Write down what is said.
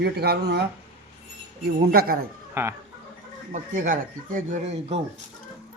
मीठ घालून ही उंडा करायची. मग ते घालायची, ते गेले गहू.